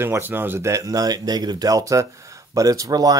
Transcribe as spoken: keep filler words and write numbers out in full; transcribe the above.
What's known as a de- negative delta, but it's relying.